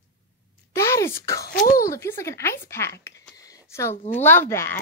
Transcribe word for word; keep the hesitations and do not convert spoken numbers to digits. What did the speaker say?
That is cold. It feels like an ice pack. So love that.